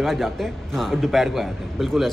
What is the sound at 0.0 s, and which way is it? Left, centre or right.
A man's voice, centre.